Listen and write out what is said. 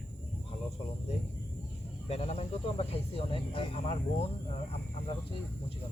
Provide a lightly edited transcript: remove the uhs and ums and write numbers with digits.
ভালো ফলন দেয়। ব্যানানা ম্যাঙ্গো তো আমরা খাইছি অনেক। আমার বোন, আমরা হচ্ছে মুন্সিগঞ্জ।